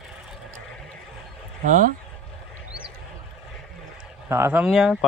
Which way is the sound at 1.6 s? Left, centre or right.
Right.